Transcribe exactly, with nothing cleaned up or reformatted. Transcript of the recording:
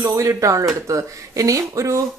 ലോയിലിട്ടാണല്ലോ എടുത്തത്. ഇനിയും ഒരു